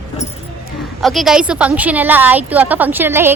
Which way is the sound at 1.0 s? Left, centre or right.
Centre.